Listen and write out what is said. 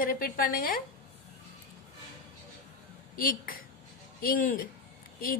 Repeat பண்ணுங்க. இக், இங்.